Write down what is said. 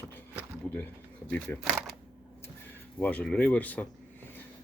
Тут буде ходити важель реверса.